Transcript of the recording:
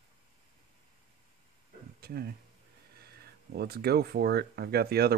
Okay, let's go for it. I've got the other